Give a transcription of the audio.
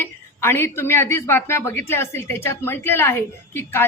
आणि तुम्ही आधीच बातम्या बघितल्या असतील, त्याच्यात म्हटलेलं आहे की.